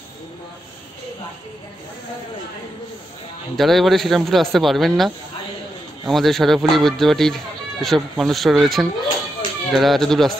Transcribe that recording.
যারা এবারে শ্রীরামপুরে আসতে পারবেন না, আমাদের শেওড়াফুলি বৈদ্যবাটির যেসব মানুষরা রয়েছেন যারা এত দূর আসতে